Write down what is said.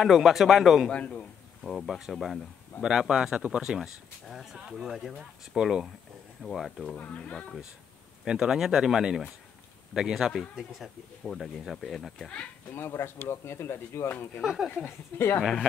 Bandung, bakso Bandung. Bandung. Oh, bakso Bandung. Berapa satu porsi, Mas? 10 aja, Mas. 10. Waduh, ini bagus. Pentolannya dari mana ini, Mas? Daging sapi? Daging sapi. Oh, daging sapi enak ya. Cuma beras bulognya itu tidak dijual mungkin. Iya.